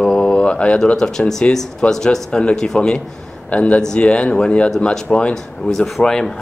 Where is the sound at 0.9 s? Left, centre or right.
Centre.